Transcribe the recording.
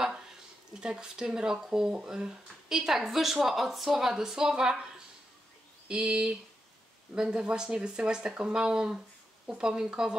I tak w tym roku i tak wyszło od słowa do słowa i będę właśnie wysyłać taką małą upominkową.